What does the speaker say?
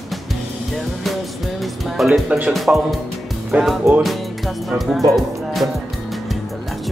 Palit lang siya pound. Kahit on. Naguba og.